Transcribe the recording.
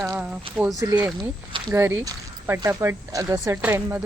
पोचली आहे मी घरी पटापट. जसं ट्रेनमधून.